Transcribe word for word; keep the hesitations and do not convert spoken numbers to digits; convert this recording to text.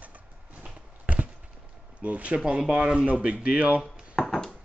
Little chip on the bottom, no big deal.